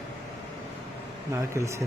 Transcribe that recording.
Narkel.